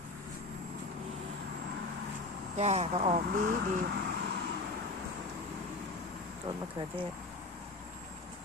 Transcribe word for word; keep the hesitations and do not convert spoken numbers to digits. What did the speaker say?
หญ้าก็ออกดีดี ต้นมะเขือเทศ